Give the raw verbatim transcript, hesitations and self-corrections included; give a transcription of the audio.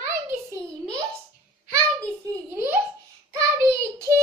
Hangisiymiş? Hangisiymiş? Tabii ki.